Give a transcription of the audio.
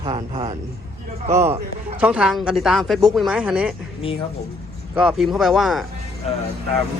ผ่านผ่าน ก็ช่องทางการติดตาม Facebook มีไหมคันนี้ มีครับผม ก็พิมพ์เข้าไปว่า ตาม